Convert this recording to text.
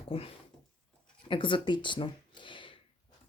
Екзотичну.